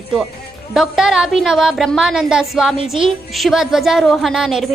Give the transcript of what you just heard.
Doctor Abhinava ಬ್ರಹ್ಮಾನಂದ ಸ್ವಾಮೀಜಿ ಶಿವ ಧ್ವಜಾರೋಹಣ.